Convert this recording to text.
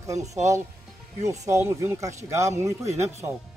No solo e o sol não vindo castigar muito aí, né, pessoal?